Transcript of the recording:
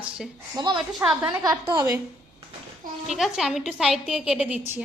আসছে। মামা একটু সাবধানে কাটতে হবে, ঠিক আছে? আমি একটু সাইড থেকে কেটে দিচ্ছি।